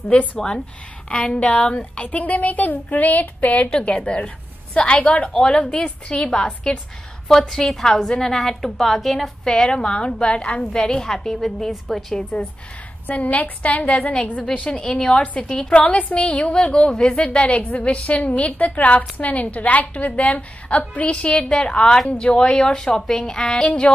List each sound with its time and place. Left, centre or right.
0.1 s a woman's voice: left
1.0 s a woman's voice: left
3.8 s a woman's voice: left
7.2 s a woman's voice: centre
9.4 s a woman's voice: centre
13.1 s a woman's voice: left
16.9 s a woman's voice: centre
17.2 s a woman's voice: left